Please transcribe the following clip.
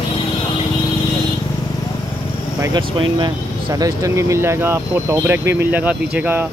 Bikers point में saddle stand भी मिल जाएगा आपको, टॉप रैक भी मिल जाएगा पीछे का।